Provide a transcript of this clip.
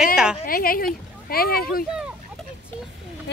Էտա։ Հեյ, հեյ, հույ։ Հեյ, հեյ, հույ։